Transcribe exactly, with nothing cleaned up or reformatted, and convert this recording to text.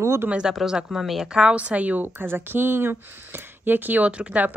Mas dá pra usar com uma meia calça e o casaquinho. E aqui outro que dá pra